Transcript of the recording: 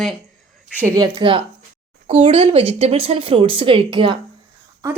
ശരിയാക്കുക. കൂടുതൽ vegetables and fruits കഴിക്കുക.